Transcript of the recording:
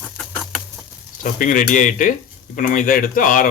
Stuffing ready ஆகிட்டு இப்போ நம்ம இதை எடுத்து ஆற.